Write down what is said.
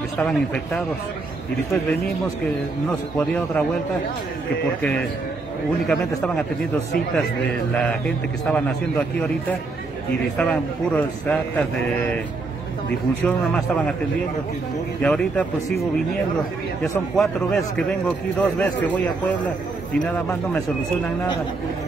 Estaban infectados y después venimos que no se podía otra vuelta, que porque únicamente estaban atendiendo citas de la gente que estaban haciendo aquí ahorita y estaban puras actas de difunción, nada más estaban atendiendo. Y ahorita pues sigo viniendo, ya son 4 veces que vengo aquí, 2 veces que voy a Puebla y nada más no me solucionan nada.